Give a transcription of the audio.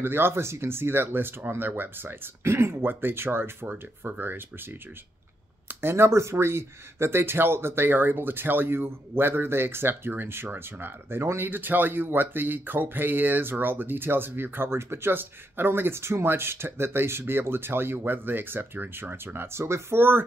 Into the office, you can see that list on their websites, what they charge for various procedures. And number three, that they are able to tell you whether they accept your insurance or not. They don't need to tell you what the copay is or all the details of your coverage, but just, I don't think it's too much that they should be able to tell you whether they accept your insurance or not. So before